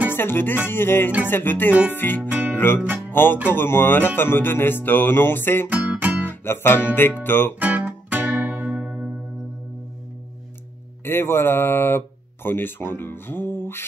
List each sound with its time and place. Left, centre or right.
0.1 s music: left
2.2 s music: right
3.1 s music: left
5.7 s music: right
6.2 s guitar: left
7.0 s music: left
7.5 s music: right
11.1 s music: left